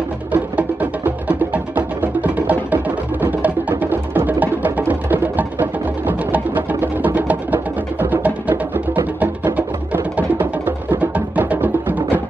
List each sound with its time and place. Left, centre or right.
0.3 s music: right